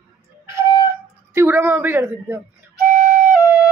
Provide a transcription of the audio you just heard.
तीव्रा भी कर सकते हो।